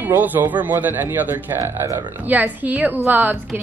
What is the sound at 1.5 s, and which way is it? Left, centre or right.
Speech, right.